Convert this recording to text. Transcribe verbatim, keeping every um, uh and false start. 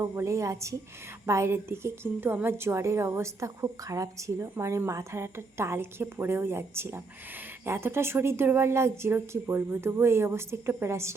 বলেই আছি বাইরের দিকে, কিন্তু আমার জ্বরের অবস্থা খুব খারাপ ছিল, মানে মাথার একটা টাল খেয়ে পড়েও যাচ্ছিলাম, এতটা শরীর দুর্বল লাগছিল কি বলবো। তবুও এই অবস্থায় একটু প্যারাসিটামল।